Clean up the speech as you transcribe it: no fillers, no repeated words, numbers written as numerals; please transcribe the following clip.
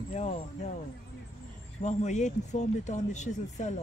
Ja, ja. Ich mache mir jeden Vormittag eine Schüssel Salat.